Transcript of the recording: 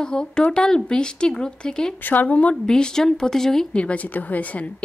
Total 20টি group থেকে সর্বমোট 20 জন প্রতিযোগী নির্বাচিত হয়েছেন।